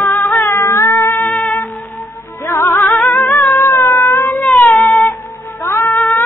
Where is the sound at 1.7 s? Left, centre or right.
Left.